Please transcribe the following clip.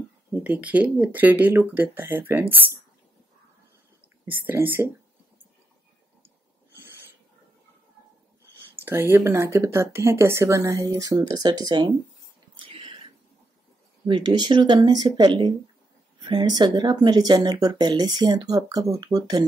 ये देखिए, ये 3D look देता है फ्रेंड्स, इस तरह से। तो आइए बना के बताते हैं कैसे बना है ये सुंदर सा डिजाइन। वीडियो शुरू करने से पहले फ्रेंड्स, अगर आप मेरे चैनल पर पहले से हैं तो आपका बहुत बहुत धन्यवाद।